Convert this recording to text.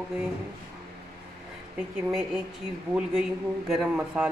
गए हैं। लेकिन मैं एक चीज़ भूल गई हूँ, गरम मसाला।